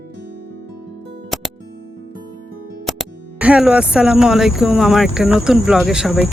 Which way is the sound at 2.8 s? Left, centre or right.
Centre.